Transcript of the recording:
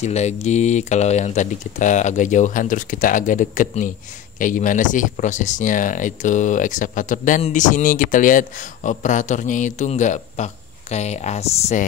Lagi kalau yang tadi kita agak jauhan terus kita agak deket nih, kayak gimana sih prosesnya itu ekskavator. Dan di sini kita lihat operatornya itu nggak pakai AC.